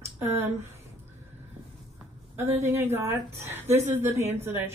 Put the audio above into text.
Other thing I got, this is the pants that I